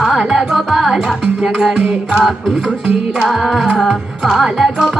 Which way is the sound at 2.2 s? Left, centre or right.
Centre.